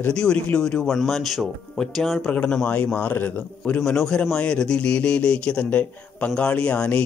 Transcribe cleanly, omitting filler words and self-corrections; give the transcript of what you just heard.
രതി ഒരിക്കലും ഒരു one man show, ഒറ്റയാൾ പ്രകടനമായി മാറരുത്. ഒരു മനോഹരമായ രതിലീലയിലേക്ക് തന്റെ പങ്കാളിയെ.